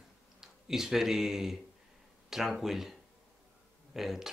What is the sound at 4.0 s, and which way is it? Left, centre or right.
Speech, centre.